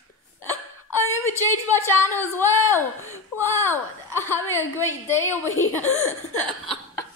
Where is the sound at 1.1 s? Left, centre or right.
Centre.